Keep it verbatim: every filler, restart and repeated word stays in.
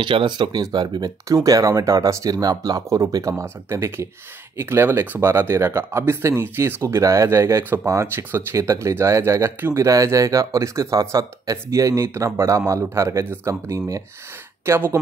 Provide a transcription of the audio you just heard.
Channel stock news Barbie में क्यों कह रहा हूं मैं टाटा स्टील में आप लाखों रुपए कमा सकते हैं। देखिए एक लेवल एक सौ बारह तेरह का, अब इससे नीचे इसको गिराया जाएगा एक सौ पाँच एक सौ छह तक ले जाया जाएगा। क्यों गिराया जाएगा? और इसके साथ साथ S B I ने इतना बड़ा माल उठा रखा है जिस कंपनी में, क्या वो